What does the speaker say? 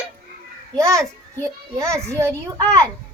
Yes, here you are.